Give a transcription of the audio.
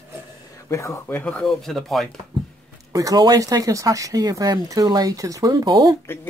We hook it up to the pipe. We can always take a sachet of Kool-Aid to the swimming pool.